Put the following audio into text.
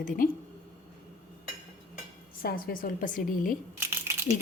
ಇದ್ದೀನಿ. ಸಾಸಿವೆ ಸ್ವಲ್ಪ ಸಿಡೀಲಿ. ಈಗ.